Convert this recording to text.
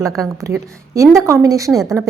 உருளைக்கிழங்கு பொரியல். இந்த காம்பினேஷன் எத்தனை